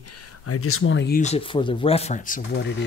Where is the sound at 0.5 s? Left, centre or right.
Left.